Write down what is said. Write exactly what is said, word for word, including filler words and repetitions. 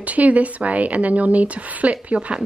Two this way, and then you'll need to flip your pattern.